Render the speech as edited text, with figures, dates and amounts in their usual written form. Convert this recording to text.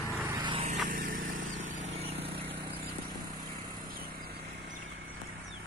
(no speech)